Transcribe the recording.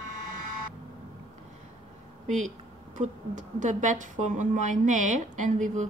We put the Bedform on my nail and we will